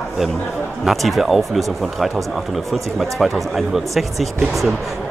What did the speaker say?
Native Auflösung von 3840 x 2160 Pixeln.